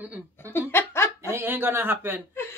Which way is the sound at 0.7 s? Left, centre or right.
Left.